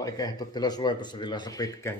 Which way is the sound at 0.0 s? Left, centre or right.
Centre.